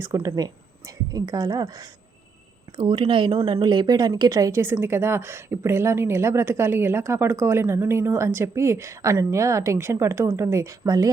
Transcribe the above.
తీసుకుంటుంది. ఇంకా అలా ఊరి నాయనో నన్ను లేపేయడానికి ట్రై చేసింది కదా, ఇప్పుడు ఎలా నేను ఎలా బ్రతకాలి, ఎలా కాపాడుకోవాలి నన్ను నేను అని చెప్పి అనన్య టెన్షన్ పడుతూ ఉంటుంది. మళ్ళీ.